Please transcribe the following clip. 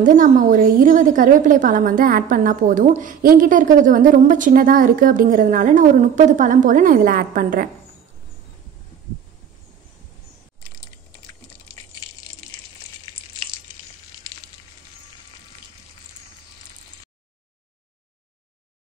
வந்து நம்ம ஒரு 20 கருவேப்பிலை பழம் வந்து ஆட் பண்ணால் போதும். என்கிட்ட இருக்கிறது வந்து ரொம்ப சின்னதாக இருக்குது அப்படிங்கிறதுனால நான் ஒரு 30 பழம் போல் நான் இதில் ஆட் பண்ணுறேன்.